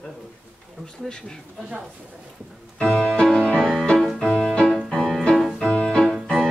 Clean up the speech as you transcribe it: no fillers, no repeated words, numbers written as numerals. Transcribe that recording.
Услышишь? Пожалуйста.